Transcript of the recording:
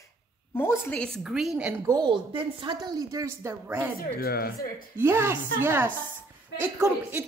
Mostly it's green and gold. Then suddenly there's the red. Dessert. Yeah. Dessert. Yes. It